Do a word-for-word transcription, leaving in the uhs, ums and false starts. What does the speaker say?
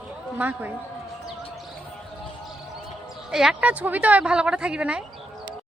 মা কই? এই একটা ছবি তো ভালো করে থাকিবে না।